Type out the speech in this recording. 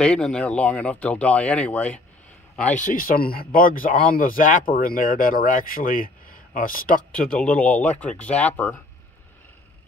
Stayed in there long enough, they'll die anyway. I see some bugs on the zapper in there that are actually stuck to the little electric zapper.